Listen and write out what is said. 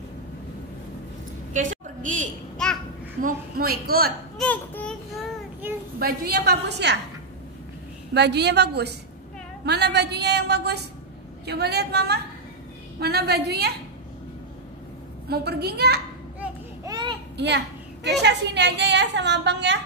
Kesha pergi. Mau ikut? Bajunya bagus ya? Bajunya bagus. Mana bajunya yang bagus? Coba lihat Mama. Mana bajunya? Mau pergi nggak? Iya. Kesha sini aja ya sama abang ya.